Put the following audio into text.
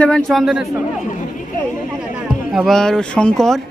7 চন্দনেশ্বর, আবার শঙ্কর।